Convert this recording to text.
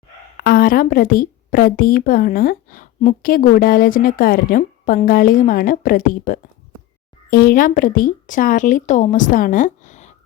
ആറാം പ്രതി പ്രദീപാണ്. മുഖ്യ ഗൂഢാലോചനക്കാരനും പങ്കാളിയുമാണ് പ്രദീപ്. ഏഴാം പ്രതി ചാർലി തോമസ് ആണ്.